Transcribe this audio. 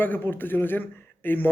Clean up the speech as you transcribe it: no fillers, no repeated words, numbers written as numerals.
পড়তে চলেছেন এই।